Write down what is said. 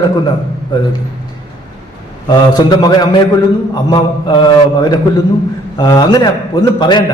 നടക്കുന്ന സ്വന്തം മകൻ അമ്മയെ കൊല്ലുന്നു, അമ്മ മകനെ കൊല്ലുന്നു. അങ്ങനെ ഒന്നും പറയണ്ട.